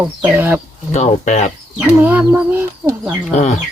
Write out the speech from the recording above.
98 98 บ่แม่น บ่แม่น